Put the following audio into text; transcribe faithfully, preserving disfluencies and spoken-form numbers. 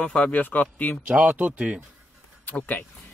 Fabio Scotti. Ciao a tutti. Ok.